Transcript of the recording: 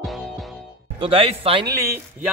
तो guys finally.